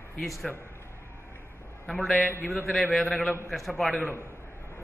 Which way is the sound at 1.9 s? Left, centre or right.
Centre.